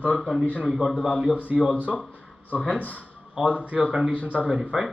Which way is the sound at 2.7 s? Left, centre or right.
Right.